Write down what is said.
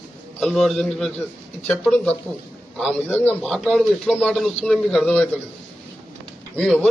అల్లు అర్జున్ ఇది చెప్పడం తప్పు. ఆ విధంగా మాట్లాడడం ఎట్లా మాటలు వస్తున్నాయి మీకు అర్థమవుతలేదు. మేము ఎవరు.